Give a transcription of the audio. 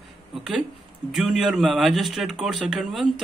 Okay, junior magistrate court second one.